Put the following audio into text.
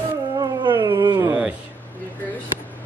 Shush. You gonna cruise?